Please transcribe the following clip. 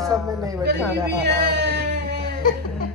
सब में नहीं बैठेगा।